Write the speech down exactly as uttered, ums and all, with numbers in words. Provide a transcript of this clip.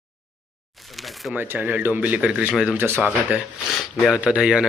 Back to my channel Dombivalikar क्रिशमध्ये तुमचं स्वागत आहे. मी आता दह्या.